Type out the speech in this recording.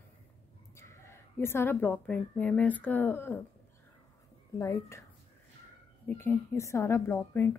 ये सारा block print में है। मैं इसका लाइट देखें, ये सारा ब्लॉक प्रिंट।